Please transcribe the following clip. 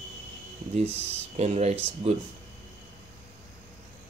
This pen writes good.